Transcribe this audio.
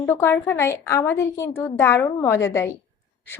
কারখানায় আমাদের কিন্তু দারুণ মজা দেয়।